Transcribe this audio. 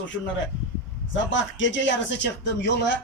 Şunları. Sabah gece yarısı çıktım yola.